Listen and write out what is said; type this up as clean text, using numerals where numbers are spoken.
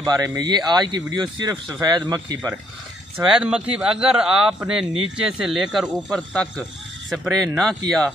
बारे में। ये आज की वीडियो सिर्फ सफ़ेद मक्खी पर। सफ़ेद मक्खी अगर आपने नीचे से लेकर ऊपर तक स्प्रे ना किया।